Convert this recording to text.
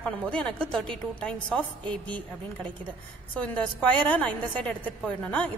பண்ணும்போது எனக்கு 32 times of AB அப்படின்னு கிடைக்குது. ஸோ இந்த ஸ்கொயரை நான் இந்த சைடு எடுத்துகிட்டு போயிடணும்னா.